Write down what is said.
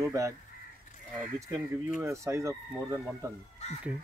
Bag, which can give you a size of more than 1 ton. Okay.